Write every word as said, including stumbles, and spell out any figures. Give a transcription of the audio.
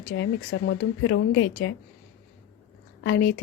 आहे, मिक्सरमधून फिरवून घ्यायचे आहे. आणि इथे.